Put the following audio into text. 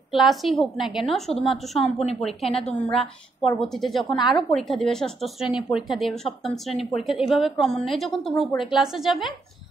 ক্লাসই হোক না কেন, শুধুমাত্র সমাপনী পরীক্ষায় না, তোমরা পরবর্তীতে যখন আরও পরীক্ষা দেবে, ষষ্ঠ শ্রেণী পরীক্ষা দেবে, সপ্তম শ্রেণী পরীক্ষা, এভাবে ক্রমান্বয়ে যখন তোমরা উপরে ক্লাসে যাবে।